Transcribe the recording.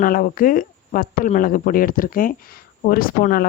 அளவுக்கு வத்தல் மிளகு பொடி எடுத்திருக்கேன். 1 ஸ்பூன் அளவு.